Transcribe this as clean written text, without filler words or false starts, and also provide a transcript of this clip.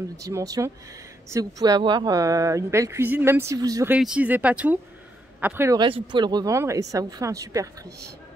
De dimension, c'est que vous pouvez avoir une belle cuisine, même si vous ne réutilisez pas tout. Après le reste, vous pouvez le revendre et ça vous fait un super prix.